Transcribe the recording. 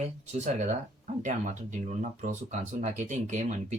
చూసారు కదా, అంటే అనమాట దీనిలో ఉన్న ప్రోస్ కాన్స్. నాకైతే ఇంకేం అనిపించింది.